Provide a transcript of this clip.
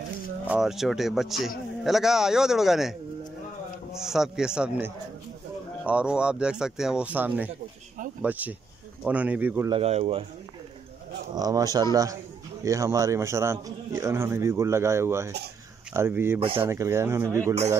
और छोटे बच्चे लगा यो गाने सब के सब ने। और वो आप देख सकते हैं वो सामने बच्चे, उन्होंने भी गुड़ लगाया हुआ है। माशाअल्लाह ये हमारे मशरान, ये उन्होंने भी गुड़ लगाया हुआ है। और भी ये बच्चा निकल गया, उन्होंने भी गुड़ लगाया।